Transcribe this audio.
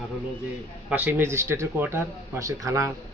আর হলো যে পাশে ম্যাজিস্ট্রেটের কোয়ার্টার, পাশে থানা।